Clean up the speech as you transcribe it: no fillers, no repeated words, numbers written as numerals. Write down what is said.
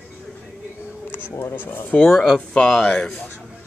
4 out of 5. 4 of 5.